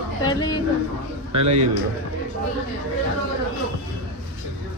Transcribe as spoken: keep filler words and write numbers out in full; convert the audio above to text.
पहले ये पहले ये दे दो।